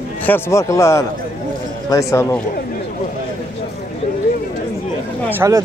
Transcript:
خير تبارك الله. أنا الله يسهل الأمور. شحال؟